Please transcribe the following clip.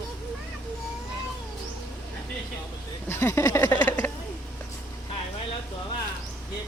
ถ่ายไว้แล้วตัวว่าเค้ก